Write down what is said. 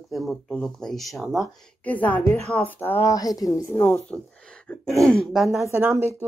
Ve mutlulukla inşallah. Güzel bir hafta hepimizin olsun. Benden selam bekliyorum.